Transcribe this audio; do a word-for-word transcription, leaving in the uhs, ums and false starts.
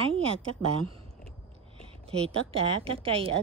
Nha các bạn. Thì tất cả các cây ở.